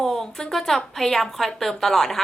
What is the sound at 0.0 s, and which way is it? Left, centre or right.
A woman's voice, centre.